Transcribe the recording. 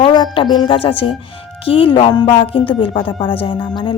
বড় একটা বেলগাছ আছে, কি লম্বা, কিন্তু বেলপাতা পারা যায় না, মানে।